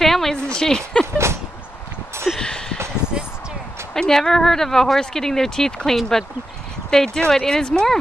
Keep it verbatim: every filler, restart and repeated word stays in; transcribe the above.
Family, isn't she? Sister. I never heard of a horse getting their teeth cleaned, but they do it, and it's more.